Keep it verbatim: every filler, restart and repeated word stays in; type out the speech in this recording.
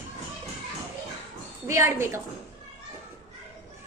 Weird makeup.